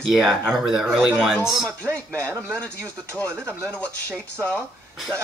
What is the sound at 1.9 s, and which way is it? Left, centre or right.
Speech, right.